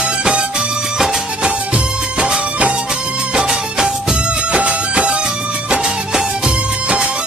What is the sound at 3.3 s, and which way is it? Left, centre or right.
Music, centre.